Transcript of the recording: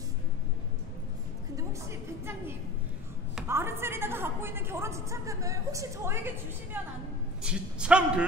근데 혹시 백장님, 마르첼리나가 갖고 있는 결혼 지참금을 혹시 저에게 주시면 안... 지참금?